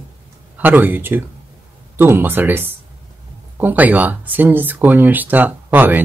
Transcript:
Hello YouTube。どうもマサルです。今回は先日購入したファーウェイ。